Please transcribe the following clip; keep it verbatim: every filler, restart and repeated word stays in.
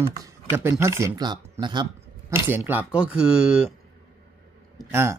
จะเป็นพระเศียรกลับนะครับ พระเศียรกลับก็คือ อ่า